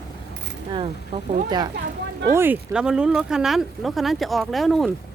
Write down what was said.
เขาคงจะ อุ้ย เรามาลุ้นรถคันนั้น รถคันนั้นจะออกแล้วนู่น